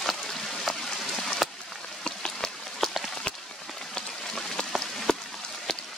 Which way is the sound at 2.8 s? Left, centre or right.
Centre.